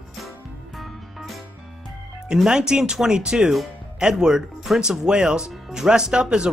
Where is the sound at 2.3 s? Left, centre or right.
Centre.